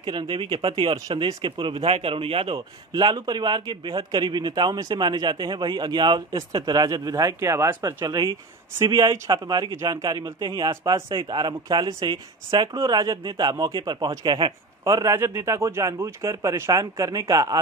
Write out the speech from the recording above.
किरण देवी के पति और संदेश के पूर्व विधायक अरुण यादव लालू परिवार के बेहद करीबी नेताओं में से माने जाते हैं। वहीं अगिआंव स्थित राजद विधायक के आवास पर चल रही सीबीआई छापेमारी की जानकारी मिलते ही आसपास सहित आरा मुख्यालय से सैकड़ों राजद नेता मौके पर पहुंच गए हैं और राजद नेता को जानबूझकर परेशान करने का